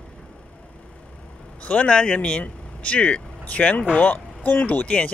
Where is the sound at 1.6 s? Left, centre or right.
Left.